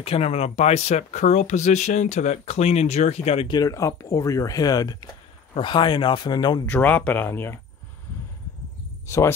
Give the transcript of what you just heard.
Kind of in a bicep curl position to that clean and jerk. You got to get it up over your head or high enough and then don't drop it on you. So I